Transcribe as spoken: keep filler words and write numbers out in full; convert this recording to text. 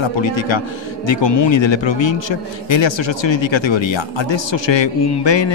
La politica dei comuni, delle province e le associazioni di categoria. Adesso c'è un bene.